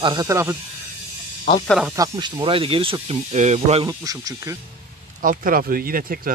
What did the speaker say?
Arka tarafı, alt tarafı takmıştım. Orayı da geri söktüm. Burayı unutmuşum çünkü. Alt tarafı yine tekrar.